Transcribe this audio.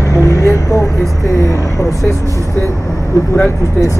Movimiento, este proceso cultural que ustedes